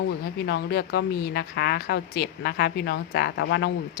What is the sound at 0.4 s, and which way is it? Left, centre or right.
A woman's voice, left.